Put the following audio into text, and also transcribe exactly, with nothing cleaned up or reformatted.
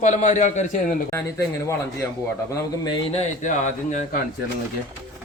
പലമാതിരി ആൾക്കാർ ചെയ്യുന്നുണ്ട്. ഞാൻ ഈ തെങ്ങിന് വളം ചെയ്യാൻ പോവാട്ടോ. അപ്പൊ നമുക്ക് മെയിനായിട്ട് ആദ്യം ഞാൻ കാണിച്ചു തരുന്നത് നോക്കിയേ.